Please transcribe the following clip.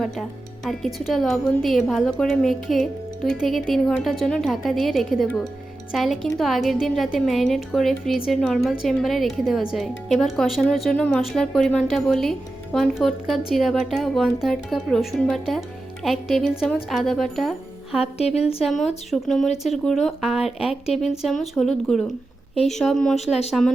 বাটা আর কিছুটা লবণ দিয়ে ভালো করে মেখে 2 থেকে 3 ঘন্টার জন্য ঢাকা দিয়ে রেখে দেবো। চাইলে কিন্তু আগের দিন রাতে ম্যারিনেট করে ফ্রিজের নর্মাল চেম্বারে রেখে দেওয়া যায়। এবার কষানোর জন্য মশলার পরিমাণটা বলি। 1/4 কাপ জিরা বাটা, 1/3 কাপ রসুন বাটা, 1 টেবিল চামচ আদা বাটা, হাফ টেবিল চামচ শুকনো মরিচের গুঁড়ো আর 1 টেবিল চামচ হলুদ গুঁড়ো। এই সব মশলা সামান্য।